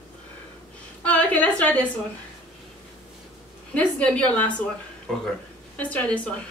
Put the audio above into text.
Oh, okay, let's try this one. This is gonna be your last one. Okay. Let's try this one.